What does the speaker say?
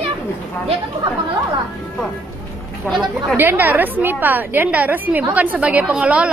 Dia kan bukan pengelola. Dia ndak resmi, Pak. Dia ndak resmi, bukan sebagai pengelola.